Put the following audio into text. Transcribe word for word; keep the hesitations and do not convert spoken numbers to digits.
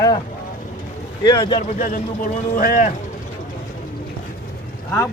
એ હજાર પચાસ ચંદુ બોલવાનું હે. હા.